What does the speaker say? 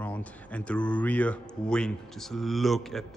And the rear wing, just look at